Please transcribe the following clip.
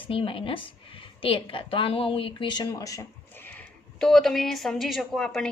ની -13 ઘાત. તો આનું આવું ઇક્વેશન મળશે. તો તમે સમજી શકો આપણને.